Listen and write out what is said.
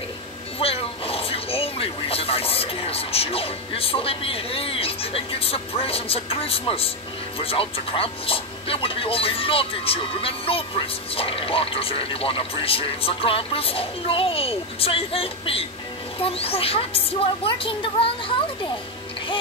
Well, the only reason I scare the children is so they behave and get the presents at Christmas. Without the Krampus, there would be only naughty children and no presents. But does anyone appreciate the Krampus? No! They hate me! Then perhaps you are working the wrong holiday.